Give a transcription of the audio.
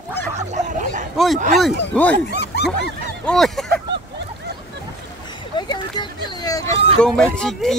Uy, uy, uy. Uy. Come chiquito.